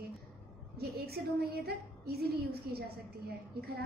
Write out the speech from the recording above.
ये 1 से 2 महीने तक इजीली यूज़ की जा सकती है। ये खराब।